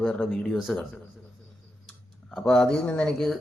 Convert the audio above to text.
പേരുടെ വീഡിയോസ് കണ്ടു. അപ്പോൾ അതിൽ നിന്നെനിക്ക്